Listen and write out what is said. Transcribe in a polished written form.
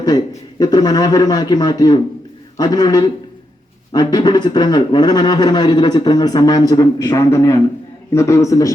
എത്ര മനോഹരമാക്കി മാറ്റിയും അതിനുള്ളിൽ അടിപൊളി ചിത്രങ്ങൾ, വളരെ മനോഹരമായ രീതിയിലുള്ള ചിത്രങ്ങൾ സമ്മാനിച്ചതും ഷോൺ തന്നെയാണ്. ഇന്നത്തെ ദിവസത്തിന്റെ.